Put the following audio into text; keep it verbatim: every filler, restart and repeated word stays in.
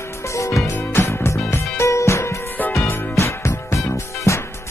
(no speech)